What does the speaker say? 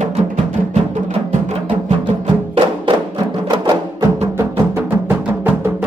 (no speech)